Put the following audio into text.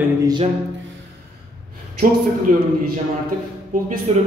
Beni diyeceğim. Çok sıkılıyorum diyeceğim artık. Bu bir sürü.